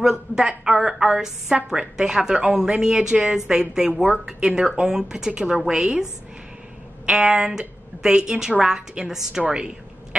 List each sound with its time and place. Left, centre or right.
0.4 s a woman's voice: centre
7.1 s a woman's voice: centre